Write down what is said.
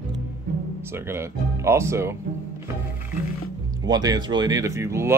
So they're gonna also, one thing that's really neat, if you